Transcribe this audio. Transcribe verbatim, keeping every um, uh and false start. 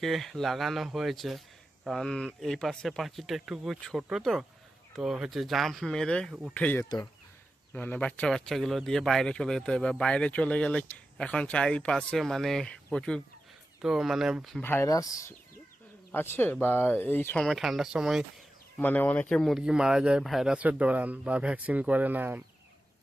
কে লাগানো হয়েছে, কারণ এই পাশে পাঁচিলটা একটু ছোট তো, তো হচ্ছে জাম্প মেরে উঠে যেত, মানে বাচ্চা বাচ্চাগুলো দিয়ে বাইরে চলে যেত। এবার বাইরে চলে গেলে এখন চারিপাশে মানে প্রচুর তো মানে ভাইরাস আছে, বা এই সময় ঠান্ডার সময় মানে অনেকে মুরগি মারা যায় ভাইরাসের দৌড়ান বা ভ্যাকসিন করে না।